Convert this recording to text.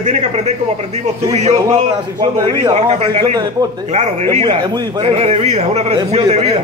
Tiene que aprender como aprendimos tú y yo todos cuando vinimos al capitalismo. De deporte. Claro, de vida. Es muy diferente. Pero es de vida, es una transición de vida.